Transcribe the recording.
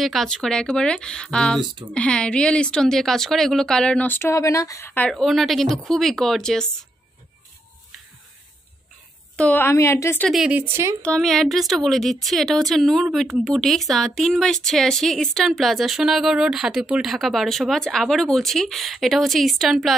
কাজ করে একেবারে, হ্যাঁ, রিয়েল স্টোন দিয়ে কাজ করে। এগুলো কালার নষ্ট হবে না। আর ওড়নাটা কিন্তু খুবই গর্জিয়াস। তো আমি অ্যাড্রেসটা দিয়ে দিচ্ছি। তো আমি অ্যাড্রেসটা বলে দিচ্ছি, এটা হচ্ছে নূর boutiques, 3/86 eastern plaza, Sonargaon road, Hatirpool, Dhaka 1205। আবারও বলছি, এটা হচ্ছে ইস্টার্ন প্লাজা।